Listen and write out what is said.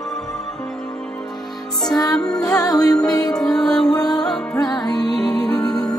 Somehow we made the world bright.